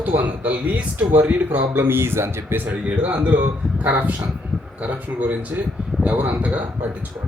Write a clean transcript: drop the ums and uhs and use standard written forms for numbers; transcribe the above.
One, the least worried problem is అని చెప్పేసి అడిగాడు. అందులో కరప్షన్ గురించి ఎవరు అంతగా పట్టించుకోరు.